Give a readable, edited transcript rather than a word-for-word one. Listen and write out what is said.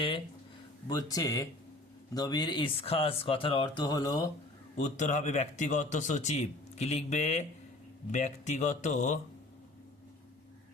বলছে দবির ইসখাস কথার অর্থ হলো, উত্তর হবে ব্যক্তিগত সচিব। কি লিখবে? ব্যক্তিগত।